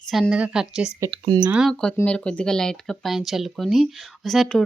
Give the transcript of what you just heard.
సన్నగా కట్ చేసి పెట్టుకున్న కొత్తిమీర కొద్దిగా లైట్గా పైన చల్లుకొని ఒకసారి 2.